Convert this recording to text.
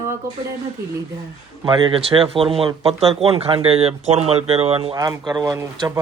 નવા કપડા નથી લીધા. મારી કે છે ફોર્મલ પત્તર કોણ ખાંડે છે? ફોર્મલ પહેરવાનું, આમ કરવાનું, ચભા.